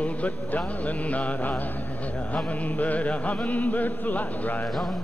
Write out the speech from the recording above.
But darling, not I. Hummingbird, hummingbird, fly right on.